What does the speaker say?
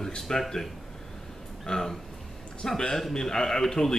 Expecting. It's not bad. I mean, I would totally